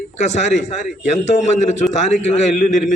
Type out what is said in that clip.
ఒక్కసారి ఎంతో మందిని స్థానికంగా ఇల్లు.